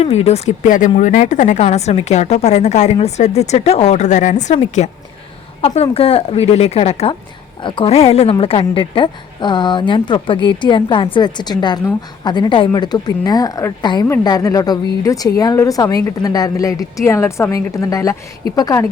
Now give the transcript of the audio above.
Video skip ചെയ്യാതെ മുഴുവനായിട്ട് തന്നെ കാണാൻ ശ്രമിക്കുക കേട്ടോ. പറയുന്ന കാര്യങ്ങൾ ശ്രദ്ധിച്ചിട്ട് ഓർഡർ തരാനും ശ്രമിക്കുക. അപ്പോൾ നമുക്ക് വീഡിയോയിലേക്ക് കടക്കാം. കുറേ ആയാലും നമ്മൾ കണ്ടിട്ട്. ഞാൻ പ്രൊപ്പഗേറ്റ് ചെയ്യാൻ പ്ലാൻസ് വെച്ചിട്ടുണ്ടായിരുന്നു, അതിന് ടൈം എടുത്തു. പിന്നെ ടൈം ഉണ്ടായിരുന്നില്ല കേട്ടോ. വീഡിയോ ചെയ്യാനുള്ളൊരു സമയം കിട്ടുന്നുണ്ടായിരുന്നില്ല, എഡിറ്റ് ചെയ്യാനുള്ളൊരു സമയം കിട്ടുന്നുണ്ടായില്ല. ഇപ്പോൾ.